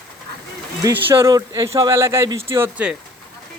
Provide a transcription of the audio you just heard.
বিশ্ব রুট এইসব এলাকায় বৃষ্টি হচ্ছে।